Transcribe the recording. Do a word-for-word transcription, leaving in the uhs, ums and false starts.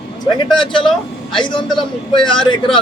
వెంకటాచలం ఐదు వందల ముప్పై ఆరు ఎకరాలు.